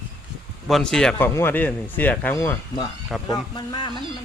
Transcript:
บอลเสียของงัวดินี่เสียขางัว บ่ ครับผม มันมามัน